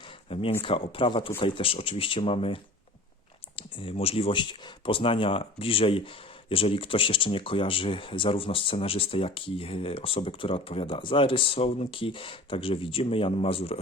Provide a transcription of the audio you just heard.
Miękka oprawa. Tutaj też oczywiście mamy możliwość poznania bliżej, jeżeli ktoś jeszcze nie kojarzy zarówno scenarzystę, jak i osobę, która odpowiada za rysunki. Także widzimy Jan Mazur.